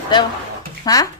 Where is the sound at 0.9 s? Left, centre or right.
Centre.